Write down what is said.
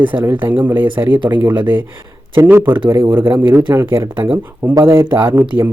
அளவில் தங்கம் விலையை சரிய தொடங்கியுள்ளது. சென்னை பொறுத்தவரை ஒரு கிராம் 24 கேரட் தங்கம் 9680.